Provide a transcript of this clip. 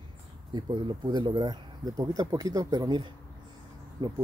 Y pues lo pude lograr de poquito a poquito, pero mire, lo pude.